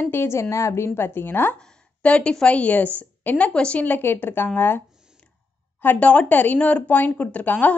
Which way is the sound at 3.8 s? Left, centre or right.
Left.